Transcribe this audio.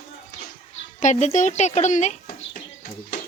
పెద్ద తోట ఎక్కడుంది?